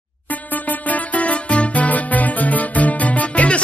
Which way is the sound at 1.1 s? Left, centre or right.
Left.